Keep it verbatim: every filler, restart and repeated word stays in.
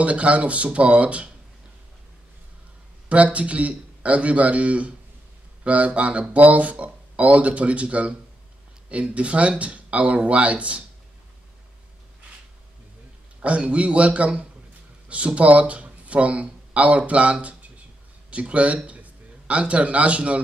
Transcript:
The kind of support practically everybody right and above all the political in defend our rights, and we welcome support from our plant to create international.